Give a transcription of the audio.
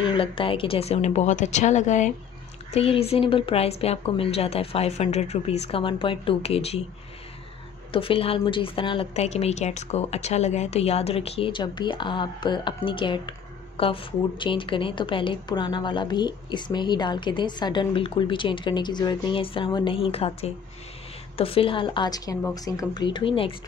यूँ लगता है कि जैसे उन्हें बहुत अच्छा लगा है। तो ये रीज़नेबल प्राइस पे आपको मिल जाता है 500 रुपीज़ का 1.2 kg। तो फ़िलहाल मुझे इस तरह लगता है कि मेरी कैट्स को अच्छा लगा है। तो याद रखिए, जब भी आप अपनी कैट का फूड चेंज करें तो पहले पुराना वाला भी इसमें ही डाल के दें, सडन बिल्कुल भी चेंज करने की ज़रूरत नहीं है, इस तरह वो नहीं खाते। तो फ़िलहाल आज की अनबॉक्सिंग कंप्लीट हुई। नेक्स्ट।